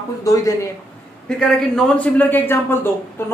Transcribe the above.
आपको दो ही देने हैं। फिर कह रहा है कि नॉन सिमिलर के एग्जाम्पल दो, तो।